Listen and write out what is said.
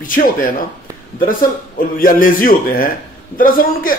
पीछे होते हैं ना, दरअसल, या लेजी होते हैं, दरअसल उनके।